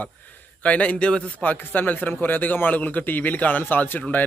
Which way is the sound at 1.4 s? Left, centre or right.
Left.